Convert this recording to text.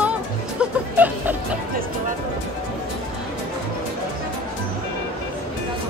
Es que va todo.